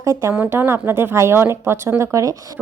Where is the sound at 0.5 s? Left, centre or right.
Right.